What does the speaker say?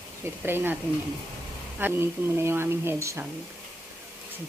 So, try natin yan. At ko muna yung aming hedgehog. So,